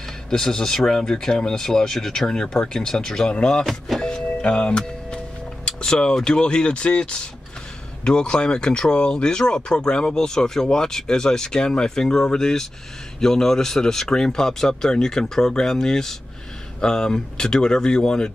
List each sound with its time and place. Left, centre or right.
0.3 s speech: centre
4.0 s vehicle: left
5.7 s speech: left